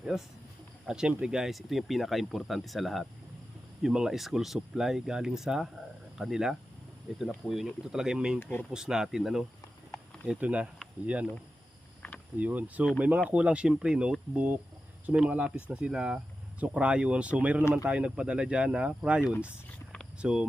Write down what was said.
Yes. At syempre guys, ito yung pinaka-importante sa lahat. Yung mga school supply galing sa kanila. Ito na po yun. Ito talaga yung main purpose natin. Ano? Ito na. Yan, oh. Yun. So may mga kulang syempre, notebook. So may mga lapis na sila. So crayons. So mayroon naman tayo nagpadala dyan na crayons. So